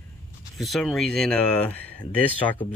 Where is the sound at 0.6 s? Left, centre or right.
Centre.